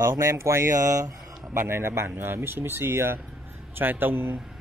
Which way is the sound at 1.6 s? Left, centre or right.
Right.